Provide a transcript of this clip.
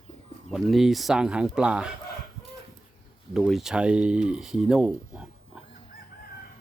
วันนี้สร้างหางปลา โดยใช้ฮีโน่